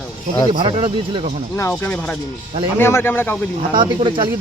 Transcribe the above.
ওকে কি ভাড়া টাড়া দিয়েছিলে কখনো? না, ওকে আমি ভাড়া দিইনি। তাহলে আমি আমার ক্যামেরা কাউকে দিই না। হাতাহাতি করে চালিয়ে।